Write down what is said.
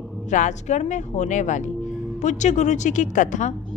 राजगढ़ में होने वाली पूज्य गुरु जी की कथा।